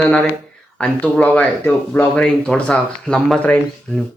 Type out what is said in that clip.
जाणार आहे आणि तो ब्लॉग आहे, तो ब्लॉग राहील थोडासा लंबाच राहील.